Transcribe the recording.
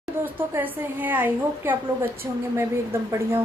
दोस्तों कैसे हैं? I hope कि आप लोग अच्छे होंगे। मैं भी एकदम बढ़िया हूँ।